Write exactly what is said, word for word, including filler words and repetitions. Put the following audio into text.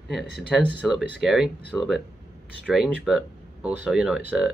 Yeah, it's intense, it's a little bit scary, it's a little bit strange, but also, you know, it's a